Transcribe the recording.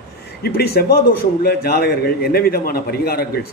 இப்படி செவ்வாய் தோஷம் உள்ள ஜாதகர்கள் என்ன விதமான பரிகாரங்கள்